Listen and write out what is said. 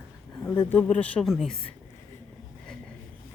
Але добре, що вниз.